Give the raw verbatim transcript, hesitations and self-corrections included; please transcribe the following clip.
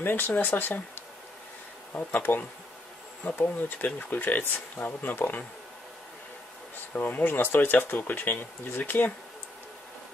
Уменьшенная совсем. А вот на полную. На полную теперь не включается. А вот на полную. Все, можно настроить автовыключение. Языки.